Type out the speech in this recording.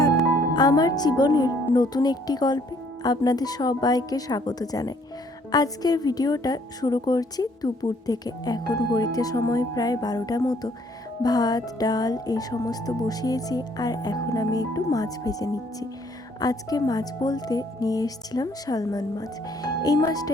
আমার জীবনের নতুন একটি গল্পে আপনাদের সবাইকে স্বাগত জানাই। আজকের ভিডিওটা শুরু করছি দুপুর থেকে। এখন ঘড়িতে সময় প্রায় 12টা মতো। ভাত, ডাল এই সমস্ত বসিয়েছি, আর এখন আমি একটু মাছ ভেজে নিচ্ছি। আজকে মাছ বলতে নিয়ে এসেছিলাম সালমান মাছ। এই মাছটা।